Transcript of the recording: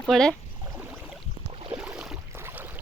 પડે.